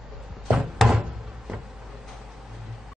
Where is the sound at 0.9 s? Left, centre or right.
Right.